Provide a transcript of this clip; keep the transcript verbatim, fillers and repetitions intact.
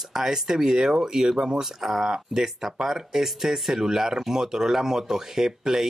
A este video y hoy vamos a destapar este celular Motorola Moto G Play.